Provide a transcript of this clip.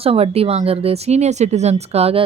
வட்டி வாங்குறது, சீனியர் சிட்டிசன்ஸ்க்காக.